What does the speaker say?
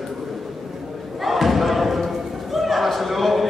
Hala, Silo.